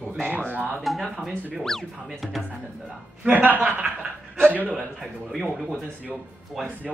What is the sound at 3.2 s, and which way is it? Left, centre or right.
A man's voice, right.